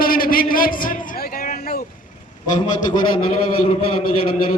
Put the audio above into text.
Big claps. బహుమతి కూడా 40,000 రూపాయలు అందజేయడం జరుగుతుంది.